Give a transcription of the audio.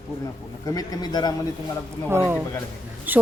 पूर्ण पूर्ण कमीत कमी दरामध्ये तुम्हाला पूर्ण व्हरायटी बघायला भेटणार.